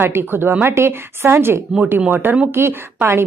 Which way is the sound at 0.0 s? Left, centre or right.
Right.